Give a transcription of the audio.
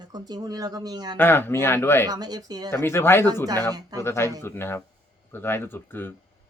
แต่ความจริงพรุ่งนี้เราก็มีงาน มีงานด้วย เราไม่ FC แต่มีเซอร์ไพรส์สุดๆนะครับ ตั้งใจ เซอร์ไพรส์สุดๆนะครับเซอร์ไพรส์สุดๆคือ